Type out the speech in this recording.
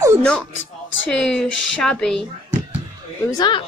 Not too shabby. What was that?